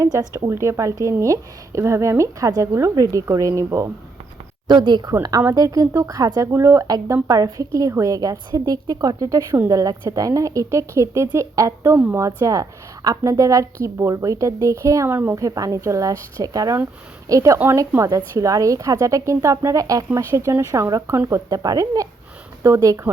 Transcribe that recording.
Just উল্টিয়ে পাল্টিয়ে নিয়ে এভাবে আমি খাজাগুলো রেডি করে নিব। তো দেখুন, আমাদের কিন্তু খাজাগুলো একদম পারফেক্টলি হয়ে গেছে। দেখতে কতটা সুন্দর লাগছে, তাই না? এটা খেতে যে এত মজা, আপনাদের আর কি বলবো। এটা দেখেই আমার মুখে পানি চলে আসছে, কারণ এটা অনেক মজা ছিল। আর এই খাজাটা কিন্তু আপনারা এক মাসের জন্য সংরক্ষণ করতে পারেন। তো দেখুন।